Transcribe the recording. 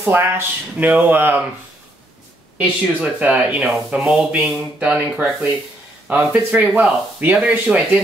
Flash, no issues with the mold being done incorrectly. Fits very well. The other issue I did